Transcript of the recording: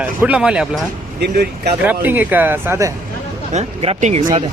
कुठला माल आहे आपला हा? दिंडोरी. ग्राफ्टिंग आहे का साधा आहे? ग्राफ्टिंग आहे, साधा?